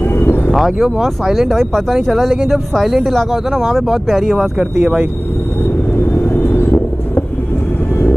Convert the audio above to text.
आगे वो बहुत साइलेंट है भाई, पता नहीं चला, लेकिन जब साइलेंट इलाका होता है ना वहाँ पे बहुत प्यारी आवाज़ करती है भाई।